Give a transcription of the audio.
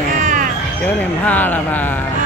有点怕了吧？